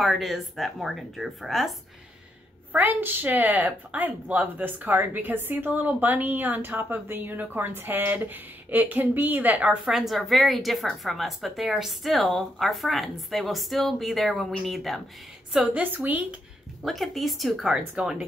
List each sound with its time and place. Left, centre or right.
0.0 s a woman's voice: centre
2.7 s speech: right
5.7 s speech: right
9.8 s a woman's voice: centre
15.7 s speech: right
16.8 s a woman's voice: centre
17.6 s speech: centre